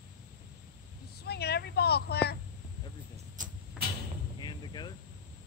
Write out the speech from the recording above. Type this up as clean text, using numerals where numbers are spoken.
You swing at every ball, Claire. Everything. Hand together.